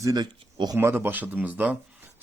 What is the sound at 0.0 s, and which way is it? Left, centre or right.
Speech, right.